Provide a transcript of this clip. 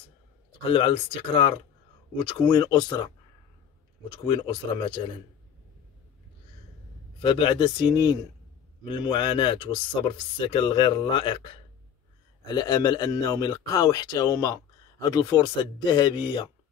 تقلب على الاستقرار وتكوين أسرة مثلا. فبعد سنين من المعاناة والصبر في السكن الغير اللائق، على أمل أنهم يلقاو حتى هما هاد الفرصة الذهبية.